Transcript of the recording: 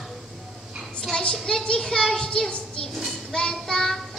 Slečna Tichá štěstím vzkvétá.